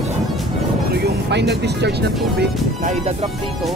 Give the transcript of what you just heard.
So yung final discharge ng tubig na idadrop dito.